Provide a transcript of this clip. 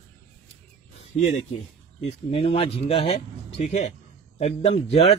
ये देखिए, इस मेनुमा झींगा है, ठीक है, एकदम जड़।